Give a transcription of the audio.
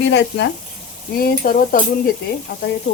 आहेत ना, मी सर्व तळून घेते. आता हे.